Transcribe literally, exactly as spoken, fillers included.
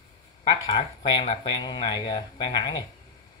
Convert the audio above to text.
Bát hãng, khoen là khoen này, khoen hãng này.